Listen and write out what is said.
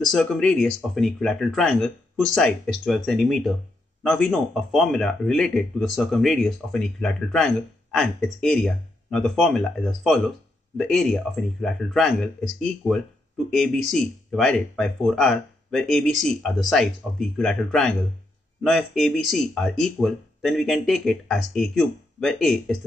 The circumradius of an equilateral triangle whose side is 12 cm. Now we know a formula related to the circumradius of an equilateral triangle and its area. Now the formula is as follows. The area of an equilateral triangle is equal to ABC divided by 4R, where ABC are the sides of the equilateral triangle. Now if ABC are equal, then we can take it as A cube, where A is the